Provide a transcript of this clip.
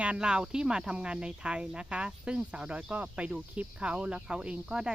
งานลาวที่มาทำงานในไทยนะคะ ซึ่งสาวดอยก็ไปดูคลิปเขาแล้วเขาเองก็ได้